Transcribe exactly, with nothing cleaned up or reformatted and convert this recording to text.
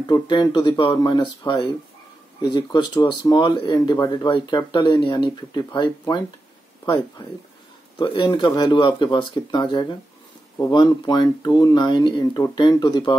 To ten to the power minus five is equal to a small n divided by capital N यानी fifty five point five five. तो N का value आपके पास कितना आ जाएगा, one point two nine into ten to the power.